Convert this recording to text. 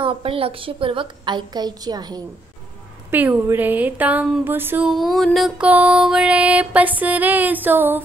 आपण लक्षपूर्वक ऐकायची आहे. पिवळे तांबूस ऊन कोवळे पसरे.